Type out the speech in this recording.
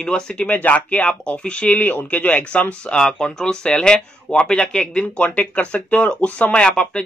University में जाके आप ऑफिशियली उनके जो exams control cell है वहां पे जाके एक दिन कांटेक्ट कर सकते हो और उस समय आप अपने।